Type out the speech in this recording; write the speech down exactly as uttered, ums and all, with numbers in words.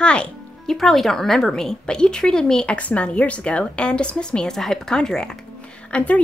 Hi, you probably don't remember me, but you treated me X amount of years ago and dismissed me as a hypochondriac. I'm thirty.